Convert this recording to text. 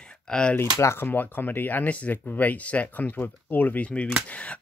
Early black and white comedy, and this is a great set, comes with all of these movies.